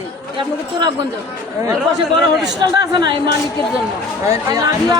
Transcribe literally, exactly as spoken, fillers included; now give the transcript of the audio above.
আপনাকে তোরাবগঞ্জ পাশে বড় হোটেলটা আছে না, এই মালিকের জন্য। না দিয়া।